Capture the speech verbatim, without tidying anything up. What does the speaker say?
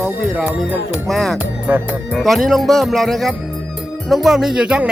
น้องพี่เรามีความสุขมาก ตอนนี้น้องเบิ้มเรานะครับ น้องเบิ้มนี่อยู่ช่องไหน